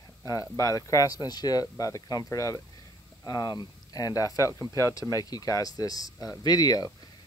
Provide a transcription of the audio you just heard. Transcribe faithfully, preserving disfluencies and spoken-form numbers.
uh, by the craftsmanship, by the comfort of it, um, and I felt compelled to make you guys this uh, video.